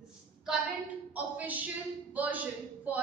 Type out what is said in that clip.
Current official version for